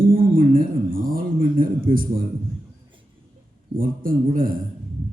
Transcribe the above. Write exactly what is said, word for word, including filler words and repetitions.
மூணு மணி நேரம், நாலு மணி நேரம் பேசுவார். ஒருத்தன் கூட.